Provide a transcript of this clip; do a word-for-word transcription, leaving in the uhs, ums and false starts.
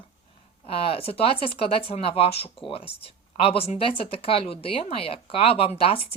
Ситуація складеться на вашу користь. Або знайдеться така людина, яка вам дасть.